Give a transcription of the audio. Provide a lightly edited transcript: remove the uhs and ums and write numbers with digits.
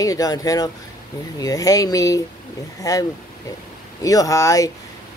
You channel. You hate me. You high.